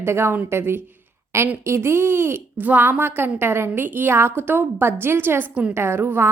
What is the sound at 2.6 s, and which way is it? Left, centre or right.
A woman's voice, right.